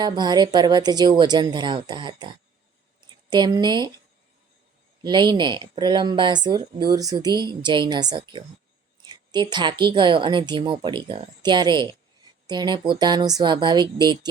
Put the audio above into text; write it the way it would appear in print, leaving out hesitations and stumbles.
ભારે પર્વત જેવું વજન ધરાવતા હતા. તેમને લઈને પ્રલંબાસુર દૂર સુધી જઈ ન શક્યો. તે થાકી ગયો અને ધીમો પડી ગયો. ત્યારે તેણે પોતાનું સ્વાભાવિક દૈત્ય.